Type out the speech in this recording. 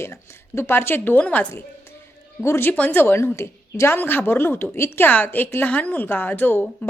दुपारचे 2 वाजले. गुरुजी पण जवळ नव्हते. जाम घाबरलो होतो. इतक्यात एक लहान मुलगा जो.